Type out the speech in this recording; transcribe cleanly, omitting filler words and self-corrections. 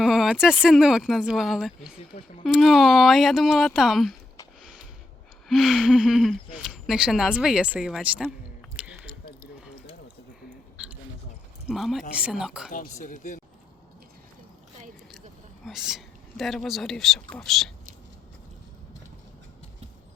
О, це синок назвали. О, я думала там. У них ще назви є свої, бачите? Мама і синок. Ось дерево згорівше, впавши.